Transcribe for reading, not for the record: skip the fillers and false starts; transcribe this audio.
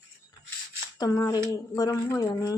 તમારે ગરમ હોય અને.